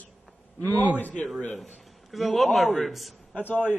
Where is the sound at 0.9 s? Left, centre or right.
Left.